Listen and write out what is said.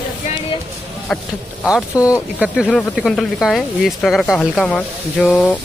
831 रुपये प्रति क्विंटल बिका है। ये इस प्रकार का हल्का माल जो।